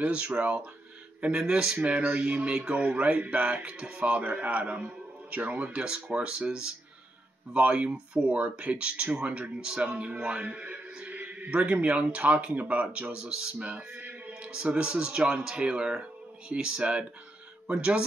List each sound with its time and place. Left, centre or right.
0.0 s speech: right
1.8 s a man's voice: right
13.1 s a man's voice: centre